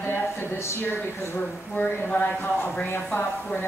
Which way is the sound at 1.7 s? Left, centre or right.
Left.